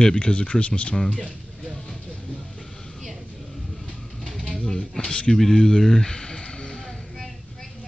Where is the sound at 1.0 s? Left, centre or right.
Left.